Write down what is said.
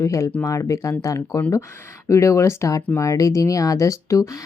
Help ಮಾಡಬೇಕಂತ ಅಂದ್ಕೊಂಡು ವೀಡಿಯೋಗಳು start ಮಾಡಿದ್ದೀನಿ. ಆದಷ್ಟು.